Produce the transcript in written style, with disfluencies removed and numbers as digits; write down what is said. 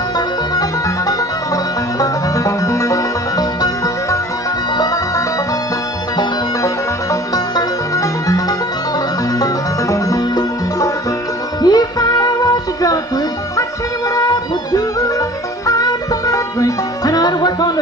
If I was a drunkard, I'd tell you what I would do. I'd quit my drink and I'd work on the